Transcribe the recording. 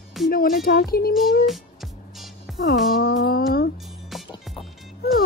You don't want to talk anymore? Aww.